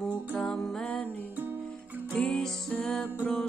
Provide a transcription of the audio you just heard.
Μου καμένη, τι σε.